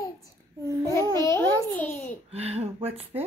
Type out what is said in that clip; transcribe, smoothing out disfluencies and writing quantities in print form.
The baby. What's this?